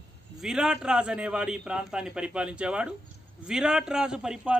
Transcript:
విరాట్ రాజు అనేవాడు ఈ ప్రాంతాన్ని పరిపాలించేవాడు. విరాట్ రాజు.